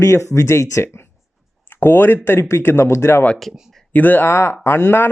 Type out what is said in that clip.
UDF വിജയിച്ച് കോരിത്തരിപ്പിക്കുന്ന മുദ്രാവാക്യം. ഇത് ആ അണ്ണാൻ.